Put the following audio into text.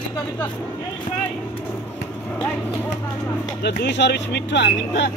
ल दुई सर्भिस मिठो हानिदिउँ त।